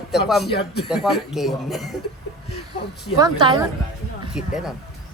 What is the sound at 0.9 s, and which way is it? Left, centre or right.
Speech, centre.